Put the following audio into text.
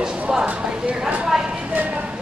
Right there. That's why.